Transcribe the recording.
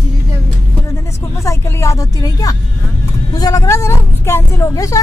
पूरे दिन स्कूल में साइकिल याद होती रही क्या? मुझे लग रहा है जरा कैंसिल हो गया शायद।